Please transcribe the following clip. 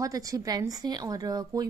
बहुत अच्छे ब्रांड्स हैं और कोई।